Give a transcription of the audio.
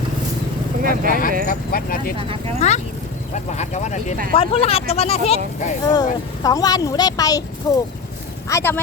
วันพฤหัสครับวันอาทิตย์ ฮะ วันพฤหัสกับวันอาทิตย์ วันพฤหัสกับวันอาทิตย์ ใช่ เออ2 วันหนูได้ไปถูก ไอ้จำไว้.